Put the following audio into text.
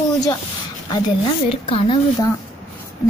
பூஜா, அதெல்லாம் வெறும் கனவு தான்.